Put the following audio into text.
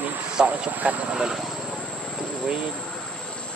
នេះសក់ជប់កាត់មកលើវិញ។